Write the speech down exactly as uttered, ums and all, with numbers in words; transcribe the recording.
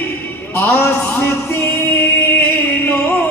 आस्तीनों।